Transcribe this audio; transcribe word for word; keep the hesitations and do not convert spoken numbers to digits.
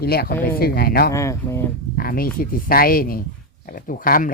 ที่แรกเขาไปซื้อให้เนาะ อ่าแม่น อ่ามีสิทธิไซนี่แล้วก็ตู้ค้ำ